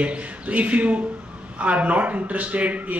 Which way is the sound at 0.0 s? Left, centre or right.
Right.